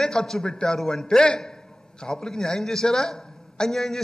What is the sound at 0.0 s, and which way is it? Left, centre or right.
A man's voice, centre.